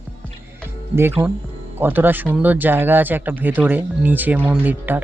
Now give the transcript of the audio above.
দেখুন কতটা সুন্দর জায়গা আছে একটা ভেতরে নিচে মন্দিরটার।